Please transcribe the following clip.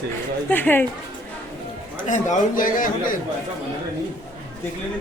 তাই। দারুণ জায়গায় হোটেল।